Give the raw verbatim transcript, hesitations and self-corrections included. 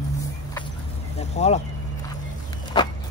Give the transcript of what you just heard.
来跑了。